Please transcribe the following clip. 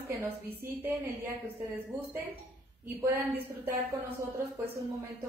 Que nos visiten el día que ustedes gusten y puedan disfrutar con nosotros pues un momento.